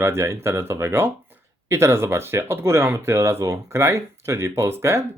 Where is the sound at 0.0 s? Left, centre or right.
Right.